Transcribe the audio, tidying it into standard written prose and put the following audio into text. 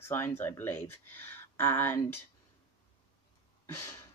Signs, I believe. And